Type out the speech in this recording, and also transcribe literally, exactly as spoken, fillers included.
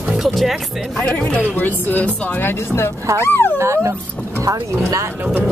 Michael Jackson. I don't even know the words to this song. I just know. How do you not know? How do you not know the